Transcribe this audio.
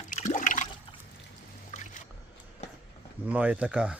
Ну і така.